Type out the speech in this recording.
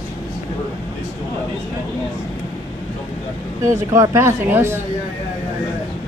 There's a car passing us.